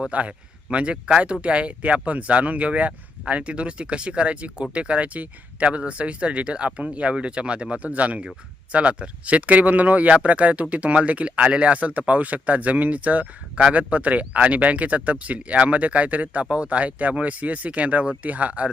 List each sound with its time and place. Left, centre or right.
0.1 s speech: right